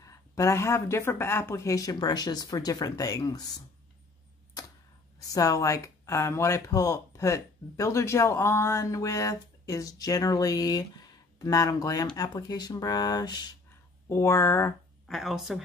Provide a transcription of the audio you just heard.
But I have different application brushes for different things. So like what I put builder gel on with is generally the Madam Glam application brush, or I also